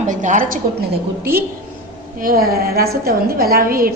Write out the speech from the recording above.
நம்ம இந்த அரைச்சி கொட்டினதை கொட்டி ரசத்தை வந்து விளாவி.